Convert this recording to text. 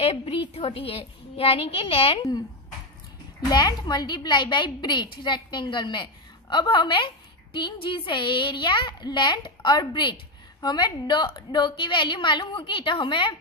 Breathe होती है, यानी कि length multiply by breadth rectangle में। अब हमें तीन चीज है, एरिया, लेंथ और ब्रीथ। हमें दो की वैल्यू मालूम होगी तो हमें।